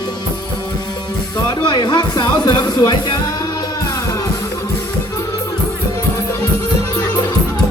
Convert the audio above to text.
ต่อด้วยฮักสาวเสริมสวยจ้า